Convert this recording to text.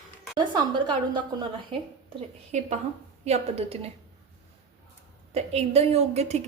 मला सांबार काढून दाखवणार आहे. तर हे पहा या पद्धतीने, तर एकदम योग्य थिक.